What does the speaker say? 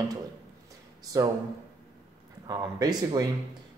So basically,